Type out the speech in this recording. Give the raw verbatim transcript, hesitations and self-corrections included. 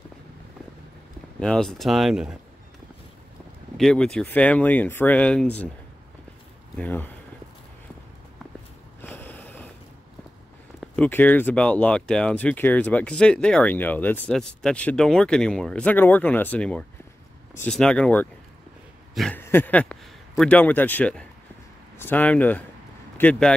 Now's the time to get with your family and friends, and you know, who cares about lockdowns? Who cares about, 'cause they, they already know that's, that's, that shit don't work anymore. It's not gonna work on us anymore. It's just not gonna work. We're done with that shit. It's time to get back.